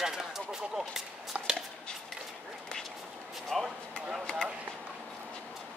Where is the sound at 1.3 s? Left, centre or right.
Right.